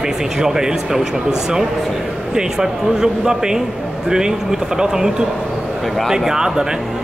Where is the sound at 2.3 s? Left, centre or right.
Centre.